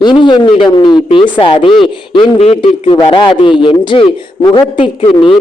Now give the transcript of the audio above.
இனி என்னிடம் நீ பேசாதே, என் வீட்டிற்கு வராதே என்று முகத்திற்கு நேர்.